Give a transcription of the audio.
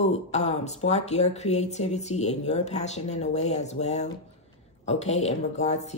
Spark your creativity and your passion in a way as well, okay, in regards to